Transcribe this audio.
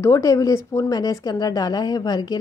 2 table spoon मैंने इसके अंदर डाला है भर के।